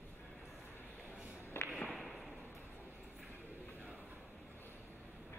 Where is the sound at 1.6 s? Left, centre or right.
Left.